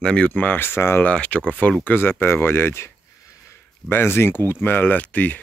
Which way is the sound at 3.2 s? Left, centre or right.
Left.